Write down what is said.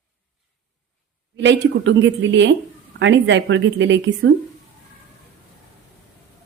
विलायची कुटून घेतलेली आहे आणि जायफळ घेतलेले आहे किसून.